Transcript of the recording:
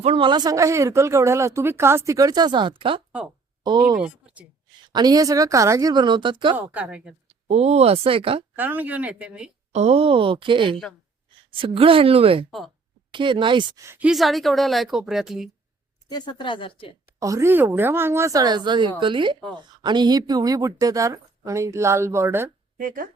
पण मला सांगा, हे इरकल केवढ्याला? तुम्ही खास तिकडच्याच आहात का? हो. ओ. मी विजापूरचे. आणि हे सगळं कारागीर बनवतात का? हो, कारागीर. ओ, असं आहे का? करून घेऊन येते मी. ओ, ओके. हँडलूम. सगळं हँडलूम आहे. हो. Okay, nice. ही साडी केवढ्याला आहे कोपऱ्यातली? ते 17,000चे. अरे, एवढ्या महाग महाग साड्या असतात हो. इरकली? हो. आणि ही पिवळी बुट्टेदार आणि लाल बॉर्डर? हे का?